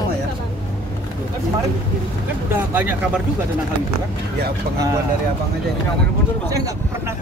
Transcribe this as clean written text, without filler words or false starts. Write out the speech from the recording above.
Ya. Kan kemarin kan udah banyak kabar juga tentang hal itu kan. Ya, pengakuan dari abang aja. Saya nggak pernah.